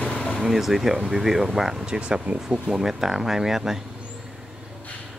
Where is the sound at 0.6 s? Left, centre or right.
Centre.